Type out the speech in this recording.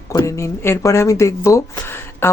করে নিন। এরপরে আমি দেখব।